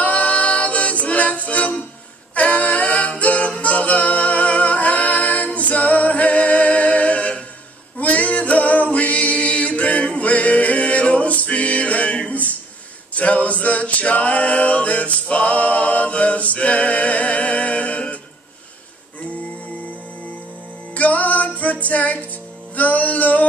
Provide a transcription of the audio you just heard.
Father's left them, and the mother hangs her head with a weeping widow's feelings, tells the child its father's dead. God protect the Lord.